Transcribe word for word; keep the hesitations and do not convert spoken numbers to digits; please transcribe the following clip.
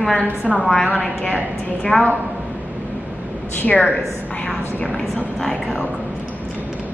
Once in a while when I get takeout, cheers, I have to get myself a Diet Coke.